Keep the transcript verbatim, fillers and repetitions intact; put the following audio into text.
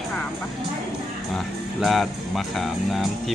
ขามปะ อ่ะราดมะขามน้ำจิ้ม.